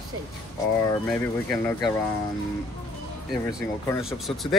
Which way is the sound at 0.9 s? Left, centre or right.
Centre.